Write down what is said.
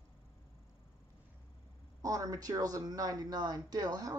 Honor Materials at 99, Dale Howard.